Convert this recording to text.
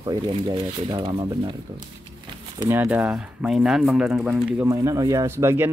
Irian Jaya itu udah lama benar tuh. Ini ada mainan, Bang Dadang Kebanan juga mainan. Oh ya, sebagian.